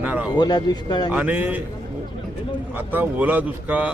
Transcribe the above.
आहोत. ओला दुष्काळ. आणि आता ओला दुष्काळ.